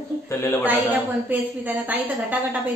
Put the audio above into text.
तळलेला बटाटा. ताईला पण पेज पिताना ताई तर घटाघटा पेज.